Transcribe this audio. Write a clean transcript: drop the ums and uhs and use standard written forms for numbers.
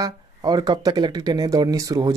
और कब तक इलेक्ट्रिक ट्रेनें दौड़नी शुरू हो।